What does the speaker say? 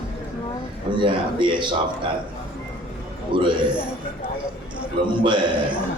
கொஞ்சம் அப்படியே சாஃப்டாக ஒரு ரொம்ப.